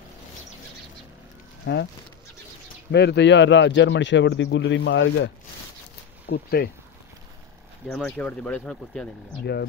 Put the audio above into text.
हैं मेरे तो यार रात जर्मन शेफर्ड दी गुलरी मार गए कुत्ते। जर्मन शेफर्ड दे बड़े सोहने कुत्ते होंदे ने यार।